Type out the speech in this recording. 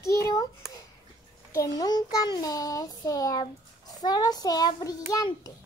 Quiero que nunca me sea, solo sea brillante.